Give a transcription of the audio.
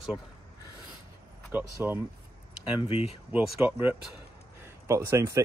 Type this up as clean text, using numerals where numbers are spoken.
Got some ENVE Will Scott grips, about the same thickness.